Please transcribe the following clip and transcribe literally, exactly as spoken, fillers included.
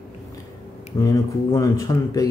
그럼 얘는 구구는 천 빼기.